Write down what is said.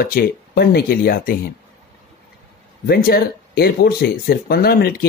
बच्चे पढ़ने के लिए आते हैं। वेंचर एयरपोर्ट से सिर्फ 15 मिनट के।